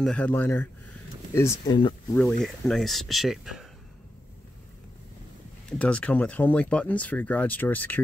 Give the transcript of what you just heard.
The headliner is in really nice shape. It does come with HomeLink buttons for your garage door security.